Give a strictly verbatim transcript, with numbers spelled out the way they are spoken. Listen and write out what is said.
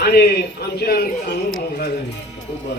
आनी आमच्या कानून गांवकार. खूब बरें.